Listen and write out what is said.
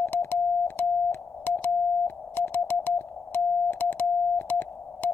(no speech)